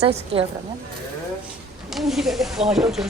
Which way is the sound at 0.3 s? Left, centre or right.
Right.